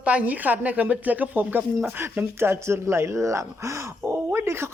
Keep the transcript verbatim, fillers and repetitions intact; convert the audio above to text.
ตายหีขาดแน่ครับมาเจอกับผมครับน้ำใจจะไหลหลัง โอ้ยดีครับ